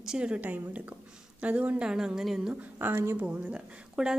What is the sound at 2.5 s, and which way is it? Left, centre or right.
Speech, right.